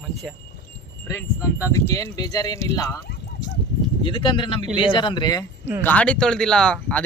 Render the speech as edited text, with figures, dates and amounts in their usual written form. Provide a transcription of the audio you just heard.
ಮನುಷ್ಯ. ಫ್ರೆಂಡ್ಸ್, ಅಂತ ಅದಕ್ಕೆ ಏನ್ ಬೇಜಾರೇನಿಲ್ಲ. ಎದಕ್ಕಂದ್ರೆ ನಮಗೆ ಬೇಜಾರಂದ್ರೆ ಗಾಡಿ ತೊಳೆದಿಲ್ಲ.